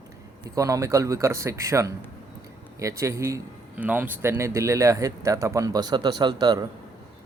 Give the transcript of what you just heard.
Economical weaker section याचेही norms त्यांनी दिलेले आहेत. त्यात आपण बसत असाल तर.